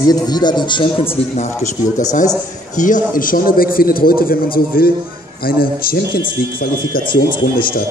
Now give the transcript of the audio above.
Wird wieder die Champions League nachgespielt. Das heißt, hier in Schonnebeck findet heute, wenn man so will, eine Champions League Qualifikationsrunde statt.